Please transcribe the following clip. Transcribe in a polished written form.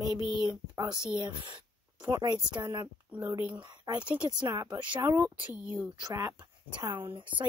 Maybe I'll see if Fortnite's done uploading. I think it's not, but shout out to you, Trap Town.